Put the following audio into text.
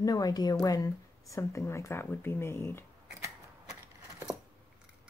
No idea when something like that would be made.